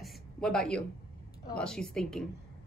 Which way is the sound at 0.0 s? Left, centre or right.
Centre.